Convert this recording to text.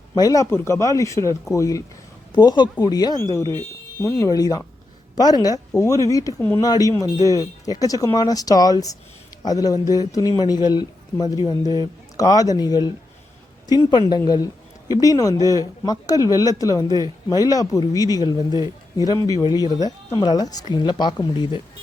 மயிலாப்பூர் கபாலீஸ்வரர் கோயில் போகக்கூடிய அந்த ஒரு முன் வழி தான். பாருங்கள், ஒவ்வொரு வீட்டுக்கு முன்னாடியும் வந்து எக்கச்சக்கமான ஸ்டால்ஸ், அதில் வந்து துணிமணிகள், இது மாதிரி வந்து காதணிகள், தின்பண்டங்கள் இப்படின்னு வந்து மக்கள் வெள்ளத்தில் வந்து மயிலாப்பூர் வீதிகள் வந்து நிரம்பி வழிகிறத நம்மளால் ஸ்க்ரீனில் பார்க்க முடியுது.